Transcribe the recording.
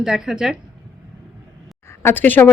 দেখা যাক। আজকে সবাই।